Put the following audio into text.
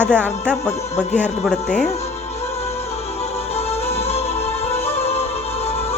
ಅದು ಅರ್ಧ ಬಗೆಹರಿದು ಬಿಡುತ್ತೆ.